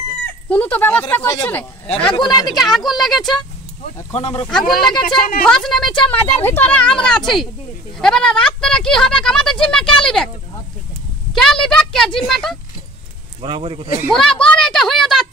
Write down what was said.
কোনো তো ব্যবস্থা করছে না। আগুন, এদিকে আগুন লেগেছে, আগুন লেগেছে, ধস নেমেছে, মাঝের ভিতরে আমরা আছি। এবারে রাত্রে কি হবে আমাদের জিম্মা কে লিবে, কে লিবে, কে জিম্মাটা? বরাবর এটা হয়ে যাচ্ছে।